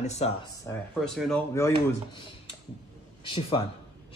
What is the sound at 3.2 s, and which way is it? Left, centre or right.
Speech, centre.